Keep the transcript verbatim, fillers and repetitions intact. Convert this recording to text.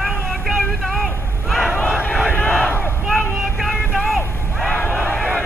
还我钓鱼岛！还我钓鱼岛！还我钓鱼岛！